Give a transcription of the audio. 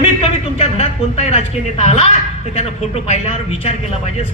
कमीत कमी तुमच्या घरात कोणताही राजकीय नेता आला तर त्यानं फोटो पाहिल्यावर विचार केला पाहिजे.